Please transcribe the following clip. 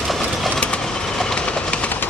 (no speech)